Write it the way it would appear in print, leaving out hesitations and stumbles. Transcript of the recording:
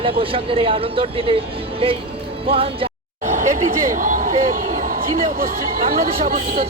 বৈশাখের এই আনন্দের দিনে এই মহান এটি যে চীনে অবস্থিত, বাংলাদেশে অবস্থিত।